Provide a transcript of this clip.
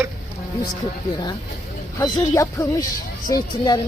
140 lira. Hazır yapılmış zeytinlerin.